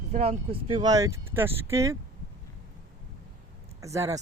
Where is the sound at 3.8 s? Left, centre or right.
Centre.